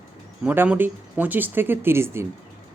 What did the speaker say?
মোটামুটি 25 থেকে 30 দিন।